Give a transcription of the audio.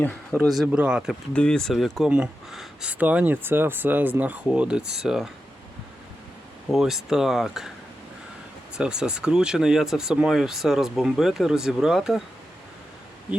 Розібрати. Подивіться, в якому стані це все знаходиться. Ось так. Це все скручене. Я це все маю все розбомбити, розібрати.